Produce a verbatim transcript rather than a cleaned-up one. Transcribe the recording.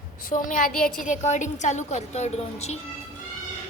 सो मी आधी याची रेकॉर्डिंग चालू करतो ड्रोनची.